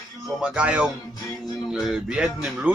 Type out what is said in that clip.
Pomagają biednym ludziom.